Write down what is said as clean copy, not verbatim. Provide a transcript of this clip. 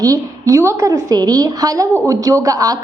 ಯುವಕರು ಸೇರಿ ಹಲವು ಉದ್ಯೋಗ.